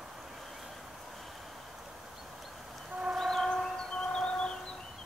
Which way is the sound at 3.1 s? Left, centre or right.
Centre.